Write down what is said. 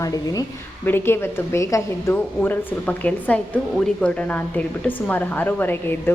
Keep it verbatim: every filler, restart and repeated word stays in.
ಮಾಡಿದ್ದೀನಿ. ಬೆಳಿಗ್ಗೆ ಇವತ್ತು ಬೇಗ ಎದ್ದು ಊರಲ್ಲಿ ಸ್ವಲ್ಪ ಕೆಲಸ ಇತ್ತು, ಊರಿಗೆ ಹೊರಡೋಣ ಅಂತ ಹೇಳ್ಬಿಟ್ಟು ಸುಮಾರು ಆರೂವರೆಗೆ ಎದ್ದು.